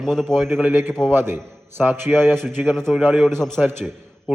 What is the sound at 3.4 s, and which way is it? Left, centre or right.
Speech, centre.